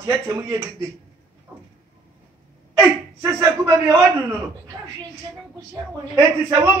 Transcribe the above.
Teatea mu yɛ dede. Ei, sɛsɛ ku baabi a waduru no. Enti sɛ wɔn.